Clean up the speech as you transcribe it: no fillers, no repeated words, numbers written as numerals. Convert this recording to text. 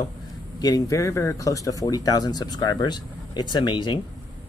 Getting very, very close to 40,000 subscribers. It's amazing.